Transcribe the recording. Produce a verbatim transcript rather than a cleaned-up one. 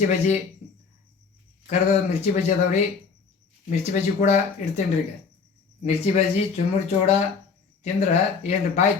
ಬಜ್ಜಿ ಕರ್ದ ಮಿರ್ಚಿ ಬಜ್ಜಿ ಅದಾವೆ ರೀ. ಮಿರ್ಚಿ ಬಜ್ಜಿ ಕೂಡ ಇಡ್ತೀನಿ ರೀ ಈಗ. ಮಿರ್ಚಿ ಬಜ್ಜಿ, ಚುರ್ಮುರಿ ಚೌಡ ತಿಂದ್ರೆ ಏನು ಬಾಯಿ.